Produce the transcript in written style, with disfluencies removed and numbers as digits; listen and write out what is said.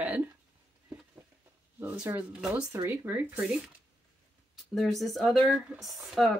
Red. Those are those three, very pretty. There's this other